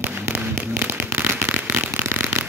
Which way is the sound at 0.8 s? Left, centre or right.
Right.